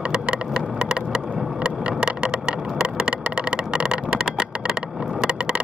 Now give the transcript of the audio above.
(no speech)